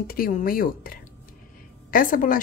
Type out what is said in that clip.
Entre uma e outra. Essa bolachinha.